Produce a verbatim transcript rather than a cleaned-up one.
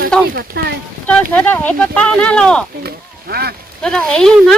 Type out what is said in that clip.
Cho sẽ ra ấy có ta na lo. Cho ra ấy.